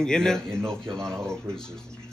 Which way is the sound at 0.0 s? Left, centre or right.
Centre.